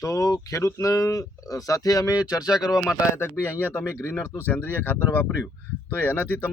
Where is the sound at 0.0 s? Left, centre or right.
Left.